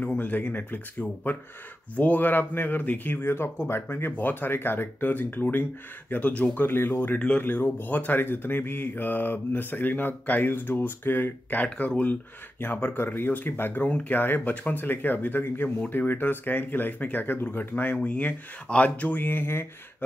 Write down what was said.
को मिल जाएगी नेटफ्लिक्स के ऊपर। वो अगर आपने अगर देखी हुई है तो आपको बैटमैन के बहुत सारे कैरेक्टर्स इंक्लूडिंग या तो जोकर ले लो, रिडलर ले लो, बहुत सारे जितने भी सेलिना काइल्स जो उसके कैट का रोल यहाँ पर कर रही है, उसकी बैकग्राउंड क्या है, बचपन से लेके अभी तक इनके मोटिवेटर्स क्या है, इनकी लाइफ में क्या क्या दुर्घटनाएं हुई हैं, आज जो ये हैं।